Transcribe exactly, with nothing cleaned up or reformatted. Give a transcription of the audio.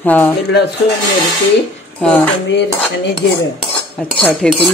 हा. हे लसूण, मिरची, कोथिंबीर आणि जिरं. अच्छा, ठेचून.